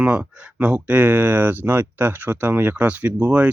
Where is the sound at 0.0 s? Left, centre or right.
Centre.